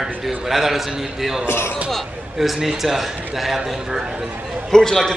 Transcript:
To do, but I thought it was a neat deal. It was neat to have the invert and everything. Who would you like to